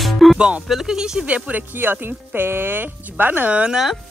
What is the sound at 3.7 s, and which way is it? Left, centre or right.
Speech, centre.